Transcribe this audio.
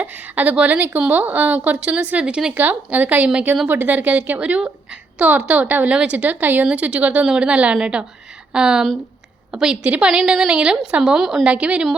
അതുപോലെ നിൽക്കുമ്പോൾ കുറച്ചൊന്ന് ശ്രദ്ധിച്ച് നിൽക്കാം. അത് കൈമയ്ക്കൊന്നും പൊട്ടിത്തെറിക്കാതിരിക്കാം. ഒരു തോർത്തോ ടവലോ വെച്ചിട്ട് കൈയൊന്ന് ചുറ്റി കൊടുത്താൽ ഒന്നും കൂടി നല്ലതാണ് കേട്ടോ. അപ്പോൾ ഇത്തിരി പണിയുണ്ടെന്നുണ്ടെങ്കിലും സംഭവം ഉണ്ടാക്കി വരുമ്പോൾ.